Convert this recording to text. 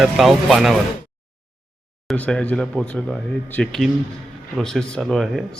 ताव पानावर. सयाजीला पोहोचलेलो आहे. Check in process चालू आहे.